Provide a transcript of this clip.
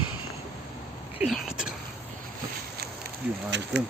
Günaydın. Günaydın.